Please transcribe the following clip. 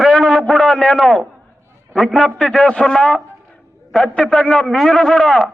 శ్రేణులకు కూడా నేను విజ్ఞప్తి చేస్తున్నా, ఖచ్చితంగా మీరు కూడా.